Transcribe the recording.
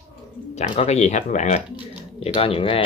Chẳng có cái gì hết các bạn ơi, chỉ có những cái.